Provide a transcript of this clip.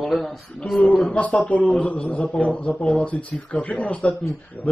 Na statoru zapalovací cívka, všechno ostatní.